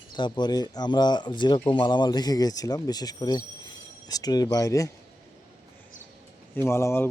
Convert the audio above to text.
তারপরে আমরা যেরকম মালামাল রেখে গিয়েছিলাম, বিশেষ করে স্টোরের বাইরে এই মালামাল।